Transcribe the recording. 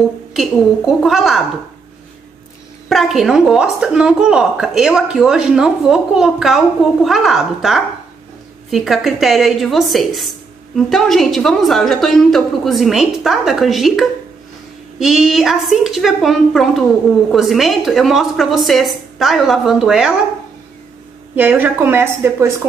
O coco ralado. Pra quem não gosta, não coloca. Eu aqui hoje não vou colocar o coco ralado, tá? Fica a critério aí de vocês. Então, gente, vamos lá. Eu já tô indo então pro cozimento, tá? Da canjica. E assim que tiver pronto o cozimento, eu mostro pra vocês, tá? Eu lavando ela. E aí eu já começo depois com